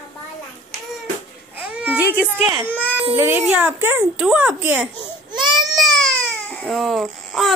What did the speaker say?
ये किसके हैं? लरेब, ये आपके हैं? टू आपके हैं? ओ।